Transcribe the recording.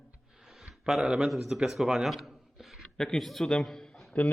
Parę elementów jest do piaskowania. Jakimś cudem ten